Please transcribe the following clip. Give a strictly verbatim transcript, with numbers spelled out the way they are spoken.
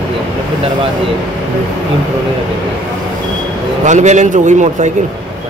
दिए, मतलब फिर डरवा दिए, तीन ट्रोले रखे थे। अनबैलेंस हो गई मोटरसाइकिल।